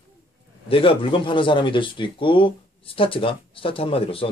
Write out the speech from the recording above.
내가 물건 파는 사람이 될 수도 있고, 스타트 한마디로서.